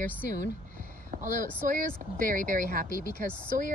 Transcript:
Soon. Although Sawyer's very, very happy because Sawyer